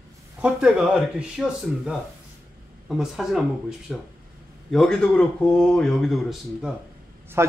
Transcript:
콧대가 이렇게 휘었습니다. 한번 사진 한번 보십시오. 여기도 그렇고 여기도 그렇습니다. 사진.